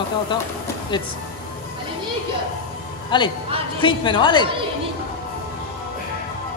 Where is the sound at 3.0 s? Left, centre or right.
Centre.